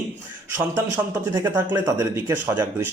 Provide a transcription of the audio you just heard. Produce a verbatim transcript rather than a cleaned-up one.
সন্তান সন্ততি থেকে থাকলে তাদের দিকে সজাগ দৃষ্টি।